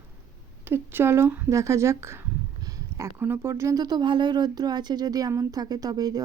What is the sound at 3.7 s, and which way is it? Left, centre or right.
Speech, right.